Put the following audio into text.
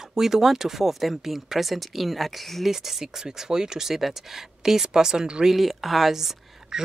With 1 to 4 of them being present in at least 6 weeks, for you to say that this person really has